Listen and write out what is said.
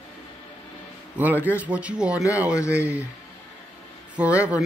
Well, I guess what you are now is a forever